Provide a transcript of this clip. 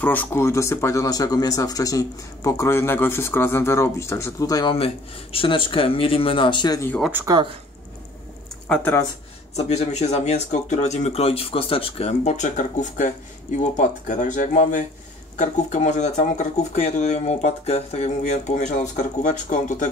Proszku i dosypać do naszego mięsa wcześniej pokrojonego i wszystko razem wyrobić. Także tutaj mamy szyneczkę, mielimy na średnich oczkach. A teraz zabierzemy się za mięsko, które będziemy kroić w kosteczkę, boczek, karkówkę i łopatkę. Także jak mamy karkówkę, może na całą karkówkę, ja tutaj mam łopatkę, tak jak mówiłem, pomieszaną z karkóweczką. Do tego